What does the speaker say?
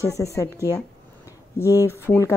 अच्छे से सेट किया। ये फूल का।